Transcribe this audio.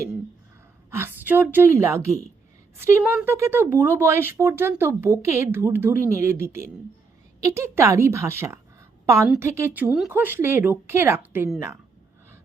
আশ্চর্যই লাগে, শ্রীমন্তকে তো বুড়ো বয়স পর্যন্ত বকে ধুরধুরি নেড়ে দিতেন। এটি তারই ভাষা, পান থেকে চুন খসলে রক্ষে রাখতেন না।